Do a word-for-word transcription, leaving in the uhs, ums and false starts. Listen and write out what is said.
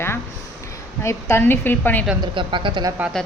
இப்போ தண்ணி ஃபில் பண்ணிட்டு வந்திருக்கேன் பக்கத்தில் பார்த்தா.